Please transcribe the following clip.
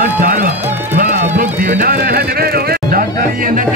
ٺاڙوا واه بگٽي نعرہ حيدر. ڊاڪٽر ائين نه.